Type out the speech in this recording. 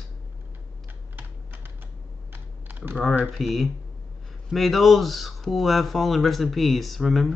RIP. May those who have fallen rest in peace. Remember?